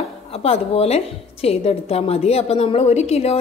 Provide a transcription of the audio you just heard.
അപ്പോൾ അതുപോലെ ചെയ്തെടുത്താൽ മതി. അപ്പോൾ നമ്മൾ 1 കിലോ.